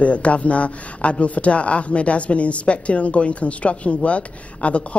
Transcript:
The Governor Abdulfatah Ahmed has been inspecting ongoing construction work at the